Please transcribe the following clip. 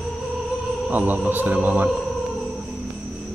Allahumma sholli Muhammad.